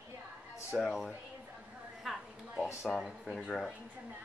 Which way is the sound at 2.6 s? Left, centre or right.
Left.